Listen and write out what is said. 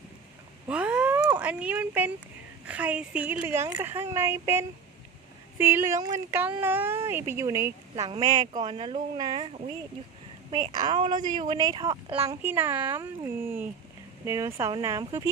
ว้าว อันนี้มันเป็นไข่สีเหลืองแต่ข้างในเป็น สีเหลืองเหมือนกันเลย ไปอยู่ในหลังแม่ก่อนนะลูกนะ อุ้ยไม่เอาเราจะอยู่ในท้องหลังพี่น้ำนี่ไดโนเสาร์น้ำคือพี่